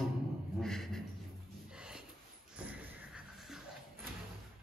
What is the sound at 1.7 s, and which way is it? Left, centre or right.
Snort, centre.